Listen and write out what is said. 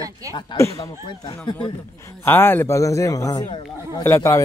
Hasta ahí nos damos cuenta. Una moto. Ah, le pasó encima. Ajá. Se le atravesó.